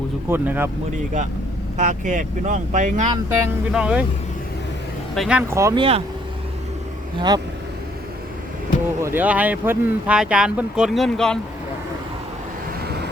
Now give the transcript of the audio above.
สุคนนะครับมื้อนี้ก็พาแขกพี่น้องไปงานแต่งพี่น้องเอ้ย ไปงานขอเมีย นะครับ โอ้เดี๋ยวให้เพิ่นพาอาจารย์เพิ่นกดเงินก่อน